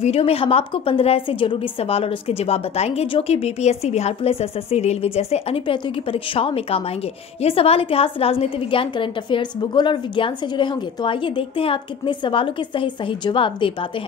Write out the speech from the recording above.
Video में हम आपको 15 ऐसे जरूरी सवाल और उसके जवाब बताएंगे जो कि BPSC, Bihar police, SSC, railway जैसे अन्य प्रतियोगी परीक्षाओं में काम आएंगे। ये सवाल इतिहास, राजनीति विज्ञान, करंट अफेयर्स, भूगोल और विज्ञान से जुड़े होंगे। तो आइए देखते हैं आप कितने सवालों के सही सही जवाब दे पाते हैं।